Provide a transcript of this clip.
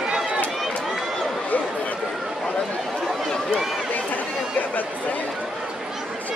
I think got about the same.